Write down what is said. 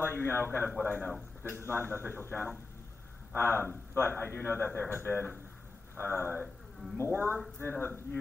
Let you know kind of what I know. This is not an official channel, but I do know that there have been more than a few.